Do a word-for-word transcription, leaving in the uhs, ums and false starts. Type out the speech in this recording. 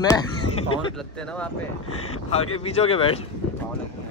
पाँव लगते हैं ना वहाँ पे। आगे पीछे के बैठ। पाँव लगते।